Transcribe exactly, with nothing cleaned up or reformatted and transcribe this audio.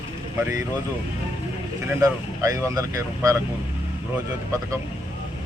మరి ఈరోజు సిలిండర్ ఐదు వందలకే రూపాయలకు గృహజ్యోతి పథకం.